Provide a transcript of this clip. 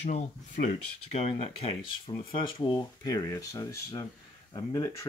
Flute to go in that case from the First War period. So this is a military.